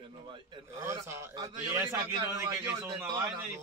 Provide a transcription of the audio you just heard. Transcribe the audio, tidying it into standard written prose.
En Nueva York. Y esa aquí no es que hizo una vaina y